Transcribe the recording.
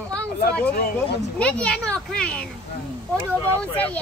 Wɔn nso ɔkyɛ ne deɛ na ɔkaeɛ no, wode wobɛhu sɛ yɛ.